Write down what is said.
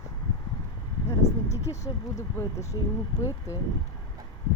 Зараз не тільки ще буду пити, ще й лупити.